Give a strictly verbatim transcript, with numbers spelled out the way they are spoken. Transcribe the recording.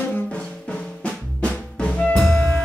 (no speech)